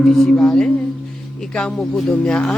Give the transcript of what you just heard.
တည်ရှိပါတယ်။ ဤကောင်းမှုကုသိုလ်များအာ